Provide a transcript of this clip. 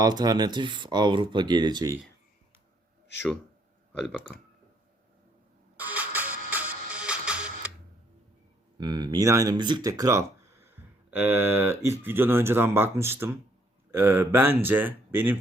Alternatif Avrupa geleceği. Şu. Hadi bakalım. Yine aynı müzik de kral. İlk videonu önceden bakmıştım. Bence benim